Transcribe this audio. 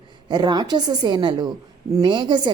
రాక్షస సేనలు మేఘ.